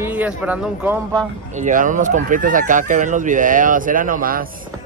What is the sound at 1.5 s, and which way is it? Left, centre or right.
A man's voice, right.